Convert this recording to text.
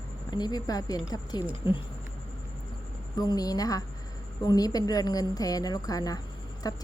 อันนี้พี่ปลาเปลี่ยนทับทิม วงนี้นะคะ วงนี้เป็นเรือนเงินแท้นะลูกค้านะทับ